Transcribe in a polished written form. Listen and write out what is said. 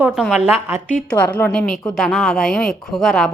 వల్ల అతి త్వరలోనే మీకు ధన ఆదాయం ఎక్కువగా రాబోతుంది.